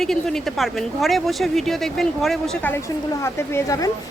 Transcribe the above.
কিন্তু নিতে পারবেন। ঘরে বসে ভিডিও দেখবেন, ঘরে বসে কালেকশনগুলো হাতে পেয়ে যাবেন।